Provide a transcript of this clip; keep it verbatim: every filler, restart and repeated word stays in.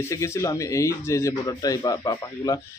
এসে গেছিলো। আমি এই যে যে বোর্ডারটা এই পাখিগুলা।